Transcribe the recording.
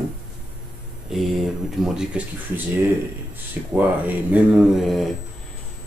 Et lui demander qu'est-ce qu'il faisait, c'est quoi, et même.